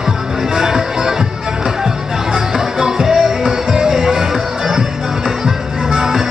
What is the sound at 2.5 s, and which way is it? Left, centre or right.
Music, centre.